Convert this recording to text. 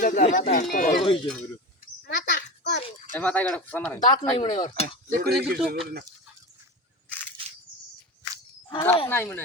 মাথা করে। মাথায় গড়া খোসা মারে। দাঁত নাই মনে হয়। চেক করে দেখি তো। দাঁত নাই মনে হয়।